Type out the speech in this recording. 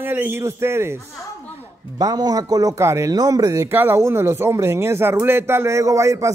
Van a elegir ustedes. Vamos a colocar el nombre de cada uno de los hombres en esa ruleta. Luego va a ir pasando.